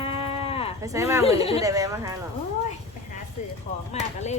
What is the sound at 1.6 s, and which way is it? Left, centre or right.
Speech, centre.